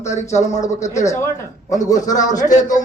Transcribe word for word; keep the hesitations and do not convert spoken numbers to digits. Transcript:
ತಾರೀಕು ಚಾಲು ಮಾಡ್ಬೇಕಂತೇಳಿ ಒಂದು ಸರ್ ಅವ್ರ ಸ್ಟೇ.